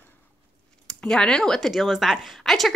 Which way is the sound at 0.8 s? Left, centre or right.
Centre.